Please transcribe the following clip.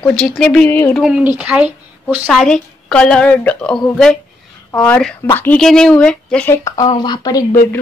को जितने भी रूम दिखाए वो सारे कलर्ड हो गए और बाकी के नहीं हुए। जैसे वहाँ पर एक बेडरूम।